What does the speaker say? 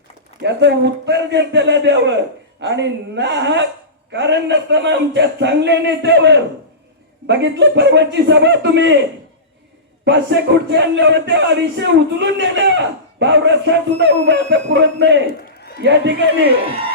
याचं उत्तर जनतेला द्यावं. आणि नाहक कारण नसताना आमच्या चांगल्या नेत्यावर, बघितलं परवाची सभा तुम्ही, 500 खुर्च्या आणल्या होत्या, 250 उचलून नेल्या. भाव रस्ता सुद्धा उभा आता पुरत नाही या ठिकाणी.